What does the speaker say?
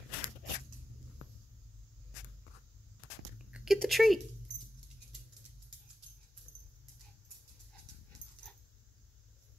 Get the treat.